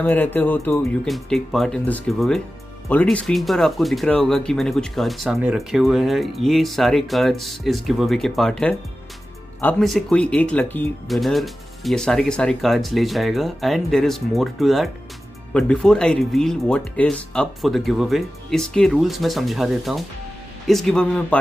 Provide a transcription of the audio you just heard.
में रहते हो तो you can take part in this giveaway. Already screen पर आपको दिख रहा होगा कि मैंने कुछ कार्ड्स सामने रखे हुए हैं। ये सारे कार्ड्स इस गिव अवे के पार्ट है। आप में से कोई एक लकी विनर ये सारे के सारे कार्ड्स ले जाएगा and there is more to that. But before I reveal what is up for the giveaway, इसके रूल्स मैं समझा देता हूँ। इस गिव अवे में